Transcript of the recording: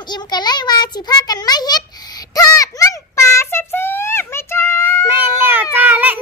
อิมก็เลยว่าสิพากันมาเฮ็ดทอดมันปลาแซ่บๆ แม่จ้า แม่นแล้วจ้า และ